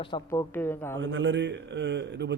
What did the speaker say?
Support ചെയ്യുന്ന ആളുകൾ. നല്ലൊരു രൂപ.